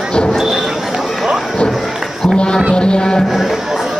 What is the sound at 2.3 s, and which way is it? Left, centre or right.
Music, left.